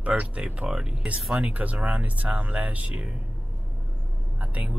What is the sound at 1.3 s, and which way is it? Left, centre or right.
Speech, right.